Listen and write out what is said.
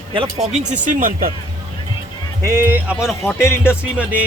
याला fogging system म्हणतात. हे आपण हॉटेल इंडस्ट्रीमध्ये.